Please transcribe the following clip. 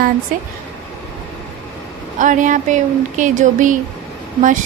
से। और यहाँ पे उनके जो भी।